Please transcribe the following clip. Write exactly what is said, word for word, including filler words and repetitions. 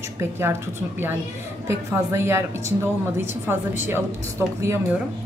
Pek yer tutun, yani pek fazla yer içinde olmadığı için fazla bir şey alıp stoklayamıyorum.